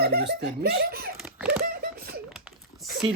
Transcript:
Göstermiş.